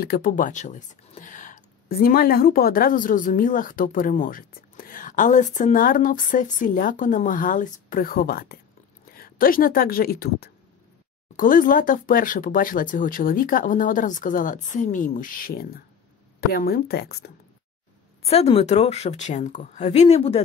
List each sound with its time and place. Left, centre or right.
0.0 s speech: left
18.2 s a woman's voice: left